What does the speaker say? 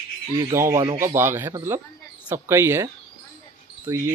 ये गांव वालों का बाग है, मतलब सबका ही है। तो ये।